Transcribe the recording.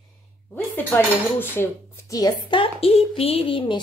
Высыпали груши в тесто и перемешали.